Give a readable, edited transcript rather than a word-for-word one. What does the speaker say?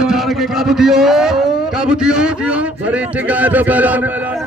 پٺاڻ کي قابو ٿيو، قابو ٿيو، وري ٽنگائي پيو پهلوان.